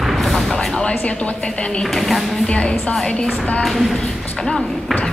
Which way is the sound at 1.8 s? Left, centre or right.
Centre.